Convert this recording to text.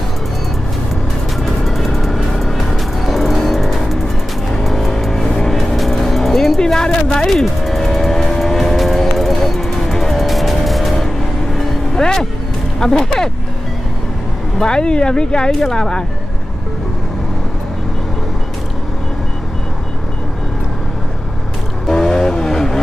3-3 आ रहे भाई। अरे अबे भाई अभी क्या ही चला रहा है।